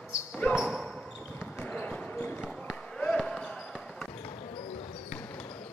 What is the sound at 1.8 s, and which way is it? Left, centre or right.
Basketball bounce, left.